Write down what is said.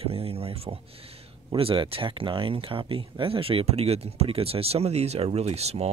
Chameleon rifle. What is it, a Tech 9 copy? That's actually a pretty good size. Some of these are really small.